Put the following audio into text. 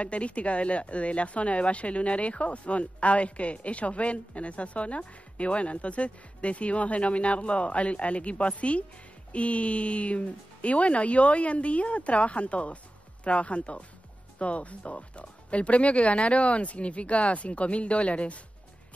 Característica de la zona de Valle Lunarejo, son aves que ellos ven en esa zona, y bueno, entonces decidimos denominarlo al equipo así, y bueno, y hoy en día trabajan todos, todos, todos, todos. El premio que ganaron significa $5.000.